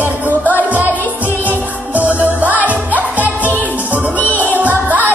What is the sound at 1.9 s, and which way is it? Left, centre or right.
Music, right.